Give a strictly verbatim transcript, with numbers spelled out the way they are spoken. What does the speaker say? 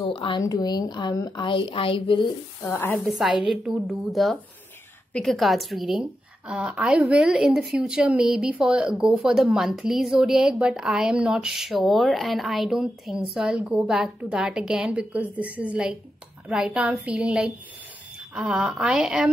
So I'm doing, I'm, I, I will, uh, I have decided to do the pick a cards reading. Uh, I will in the future maybe for go for the monthly zodiac, but I am not sure and I don't think so. I'll go back to that again because this is like right now I'm feeling like uh, I am.